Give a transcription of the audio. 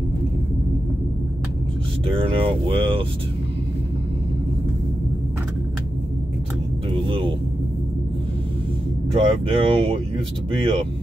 Just staring out west. Get to do a little drive down what used to be a